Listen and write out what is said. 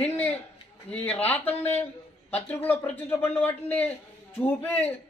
దీన్ని, ఈ రాతల్ని పత్రికలో ప్రచురించబడిన వాటిని చూపి.